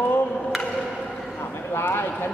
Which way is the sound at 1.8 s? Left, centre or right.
Left.